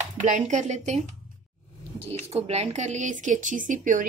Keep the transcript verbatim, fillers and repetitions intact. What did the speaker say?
Blend कर लेते हैं। जी, इसको ब्लेंड कर लिया, इसकी अच्छी सी प्योरी।